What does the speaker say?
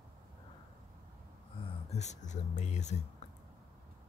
Wow, this is amazing.